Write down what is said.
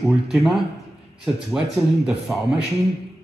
Ultima ist eine Zweizylinder V-Maschine.